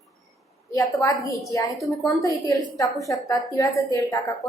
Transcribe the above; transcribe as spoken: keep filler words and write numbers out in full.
यात वात घ्यायची आणि तुम्ही कोणतंही तेल टाकू शकता, तिळाचं तेल टाका.